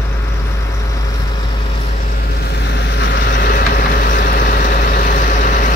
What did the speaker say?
(no speech)